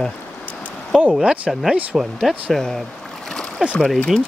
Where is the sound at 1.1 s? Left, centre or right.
Centre.